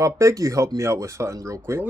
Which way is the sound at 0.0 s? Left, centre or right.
Right.